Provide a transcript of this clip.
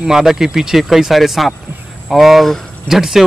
मादा के पीछे कई सारे सांप और झट से।